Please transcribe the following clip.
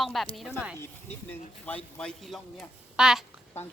องแบบนี้ดูหน่อย บีบนิดนึงไว้ที่ร่องเนี้ย ไป ตั้ง